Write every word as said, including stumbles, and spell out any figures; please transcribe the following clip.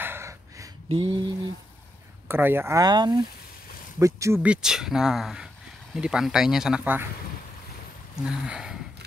Di Kerayaan Becu Beach. Nah, ini di pantainya sanak lah. Nah.